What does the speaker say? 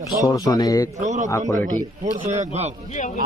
1601 આ ક્વોલિટી. 1601 ભાવ.